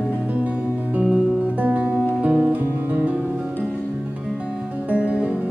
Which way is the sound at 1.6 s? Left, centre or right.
Right.